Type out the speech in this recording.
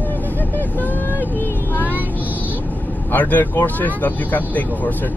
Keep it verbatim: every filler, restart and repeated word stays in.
Look at the doggy. Mommy. Are there courses that you can take for certain?